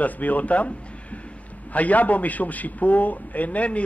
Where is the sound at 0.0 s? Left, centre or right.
Left.